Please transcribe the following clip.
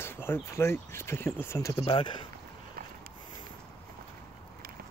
Hopefully, she's picking up the scent of the bag.